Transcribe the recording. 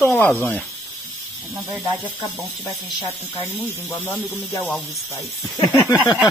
Uma lasanha. Na verdade, ia ficar bom se tivesse recheado com carne moída, igual meu amigo Miguel Alves faz.